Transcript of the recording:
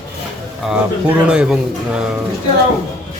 পুরনো এবং।